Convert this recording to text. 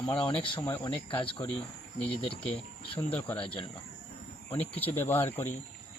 আমরা অনেক সময় অনেক কাজ করি নিজেদেরকে সুন্দর করার জন্য, অনেক কিছু ব্যবহার করি।